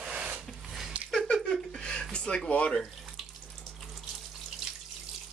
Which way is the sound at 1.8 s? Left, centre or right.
Left.